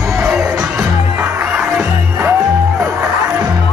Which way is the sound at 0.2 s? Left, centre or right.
Centre.